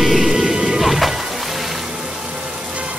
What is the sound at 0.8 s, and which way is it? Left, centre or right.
Music, centre.